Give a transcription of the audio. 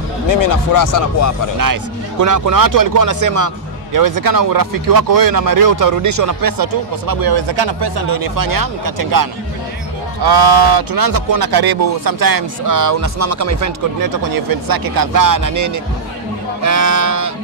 Mimi na furaha sana kuwa hapa leo. Nice. Kuna watu walikuwa wanasema yawezekana urafiki wako wewe na Marioo utarudishwa na pesa tu, kwa sababu yawezekana pesa ndio ilifanya mkatengana. Tunaanza kuona karibu sometimes, unasimama kama event coordinator kwenye event zake kadhaa na nini.